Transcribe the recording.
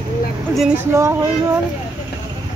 জিনিস লোৱা হৈ গ'ল।